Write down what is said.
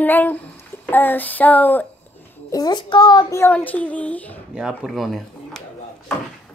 And then, so is this gonna be on TV? Yeah, I put it on there.